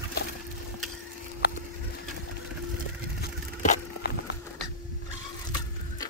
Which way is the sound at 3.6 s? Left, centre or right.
Left.